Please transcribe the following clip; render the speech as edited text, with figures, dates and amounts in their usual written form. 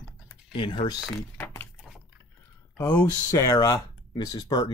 in her seat. "Oh, Sarah," Mrs. Burton